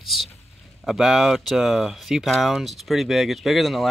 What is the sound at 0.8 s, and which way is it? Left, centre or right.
Speech, centre.